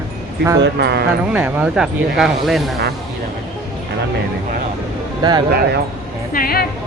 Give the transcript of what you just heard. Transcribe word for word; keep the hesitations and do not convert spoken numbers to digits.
พี่เฟิร์สมา พาน้องแหนมมารู้จักวงการของเล่นนะ ฮะ ไอรอนแมนเนี่ย ได้ ได้แล้ว ไหนอะ